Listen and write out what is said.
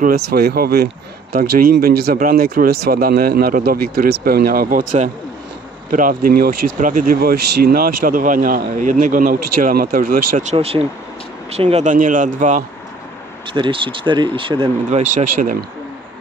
Królestwo Jehowy, także im będzie zabrane królestwa dane narodowi, który spełnia owoce prawdy, miłości, sprawiedliwości, naśladowania jednego nauczyciela, Mateusz 23:8, Księga Daniela 2:44 i 7:27.